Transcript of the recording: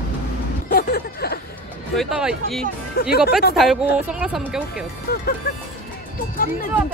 저 이따가 이거 배지 달고 선글라스 한번 껴볼게요. 똑같네.